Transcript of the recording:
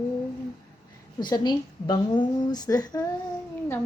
Unsa ni? Bangus. Ay,